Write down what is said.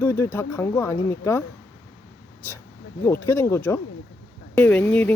다 간 거 아닙니까? 참, 이게 어떻게 된 거죠? 이게 웬일인?